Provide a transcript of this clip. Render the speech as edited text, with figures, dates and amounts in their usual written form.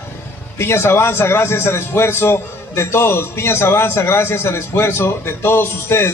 Piñas avanza gracias al esfuerzo de todos. Piñas avanza gracias al esfuerzo de todos ustedes.